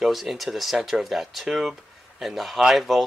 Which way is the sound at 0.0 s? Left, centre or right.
Centre.